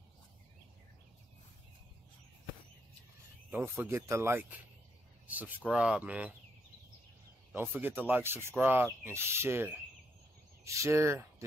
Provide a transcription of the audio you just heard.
Don't forget to like, subscribe, man. Don't forget to like, subscribe, and share. Share.